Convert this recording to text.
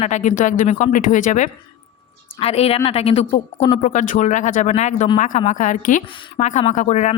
রান্নাটা কিন্তু একদমই কমপ্লিট হয়ে যাবে। আর এই রান্নাটা কিন্তু কোনো প্রকার ঝোল রাখা যাবে না, একদম মাখা মাখা আর কি, মাখা মাখা করে রান্না।